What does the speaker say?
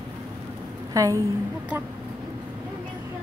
Hi.